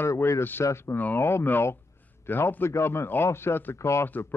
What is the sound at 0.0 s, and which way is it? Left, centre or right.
Speech, left.